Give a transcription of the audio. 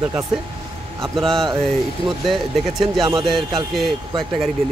কাছে। আপনারা ইতিমধ্যে দেখেছেন যে আমাদের কালকে কয়েকটা গাড়ি।